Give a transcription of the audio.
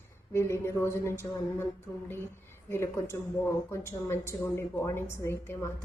వీళ్ళు ఇన్ని రోజుల నుంచి 1 మంత్ ఉండి వీళ్ళు కొంచెం మంచిగా ఉండి బాండింగ్స్ అయితే మాత్రం.